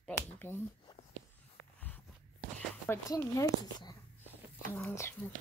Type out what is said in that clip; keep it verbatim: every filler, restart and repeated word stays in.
Baby. I didn't notice that.